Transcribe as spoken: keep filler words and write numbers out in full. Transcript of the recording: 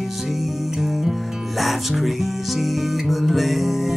Life's crazy, but let.